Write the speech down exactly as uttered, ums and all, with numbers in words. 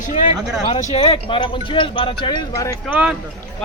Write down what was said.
एक, बाराशे एक, बारा पंचवीस, बारा चाळीस, बारा एकावन्न.